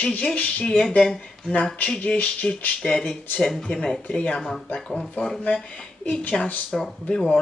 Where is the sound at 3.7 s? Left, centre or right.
Centre; by 6.1 s left.